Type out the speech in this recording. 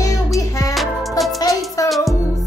And we have potatoes.